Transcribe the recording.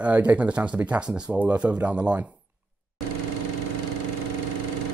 gave me the chance to be cast in this role further down the line.